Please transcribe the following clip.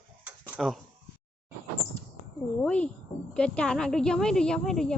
เอา โอ้ยจวดจานมากดูเยี่ยมให้ดูเยี่ยมให้ดูเยี่ยม